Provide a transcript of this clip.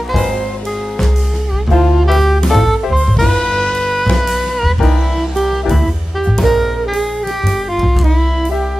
(no speech)